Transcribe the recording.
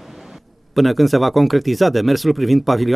Până când se va concretiza demersul privind pavilioanele